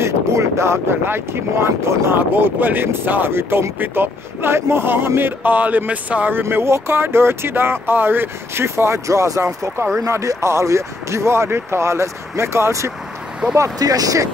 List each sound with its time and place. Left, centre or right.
0.0 s speech: right
6.5 s speech: right
13.6 s speech: right